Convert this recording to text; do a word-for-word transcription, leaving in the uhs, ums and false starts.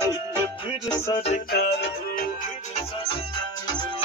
जी के फिर सरकार हो।